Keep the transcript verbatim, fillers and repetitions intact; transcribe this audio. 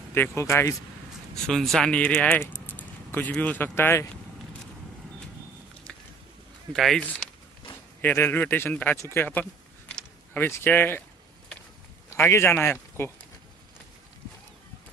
देखो गाइस, सुनसान एरिया है, कुछ भी हो सकता है। गाइस, ये रेलवे स्टेशन पे आ चुके हैं अपन। अब इसके आगे जाना है आपको।